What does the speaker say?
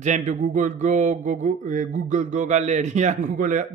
Esempio Google Go, Google Go Galleria, Google.